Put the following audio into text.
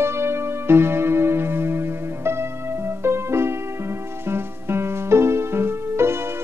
(no speech)